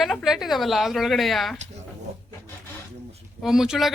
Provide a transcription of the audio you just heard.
ಏನೋ ಪ್ಲೇಟ್ ಇದಾವಲ್ಲ ಅದ್ರೊಳಗಡೆಯಾ? ಓ, ಮುಚ್ಚುಳ.